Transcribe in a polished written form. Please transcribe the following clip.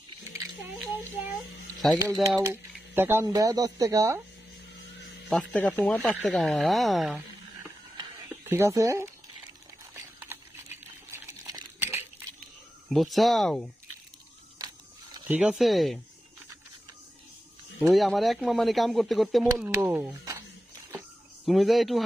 Cycle দাও, টাকা আনবে 10 টাকা, 5 টাকা তোমার, 5 টাকা আমার। হ্যাঁ ঠিক আছে, বুঝছাও? ঠিক আছে। ওই আমার এক মামানি কাম করতে করতে মরলো, তুমি যে একটু।